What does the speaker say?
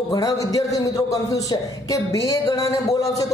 ઘણા વિદ્યાર્થી મિત્રો કન્ફ્યુઝ છે કે બે ગણાને બોલાવશે.